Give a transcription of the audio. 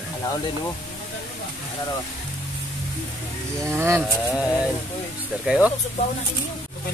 Alaon din mo. Ano raw? Yan. Ayan. Sir kayo.